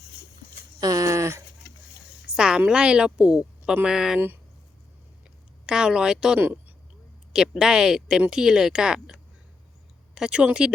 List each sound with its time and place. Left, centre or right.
0.8 s a sound: right
2.2 s a woman's voice: centre
5.6 s speech: centre
6.4 s speech: right
7.3 s speech: centre
10.2 s speech: centre